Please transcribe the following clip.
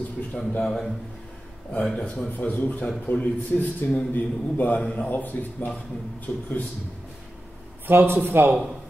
Bestand darin, dass man versucht hat, Polizistinnen, die in U-Bahnen Aufsicht machten, zu küssen. Frau zu Frau.